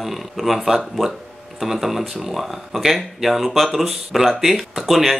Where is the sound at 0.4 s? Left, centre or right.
Centre.